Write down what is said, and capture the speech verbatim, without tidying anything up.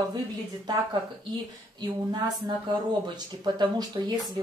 Выглядит так, как и, и у нас на коробочке, потому что если